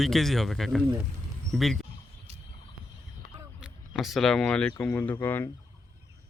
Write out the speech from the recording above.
2 KG হবে কাকা। বীর। আসসালামু আলাইকুম বন্ধুগণ।